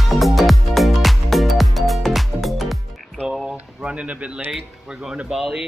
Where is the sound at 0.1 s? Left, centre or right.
Centre.